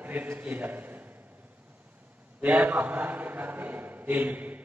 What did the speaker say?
Credit किए जाते हैं। व्यय व हानि के खाते डेबिट।